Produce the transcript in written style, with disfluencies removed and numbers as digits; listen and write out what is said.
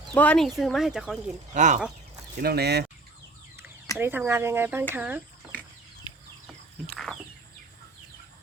บออันนี้ซื้อมาให้เจ้าของกิน อ้าวกินน้ำแหน่ วันนี้ทำงานยังไงบ้างคะ?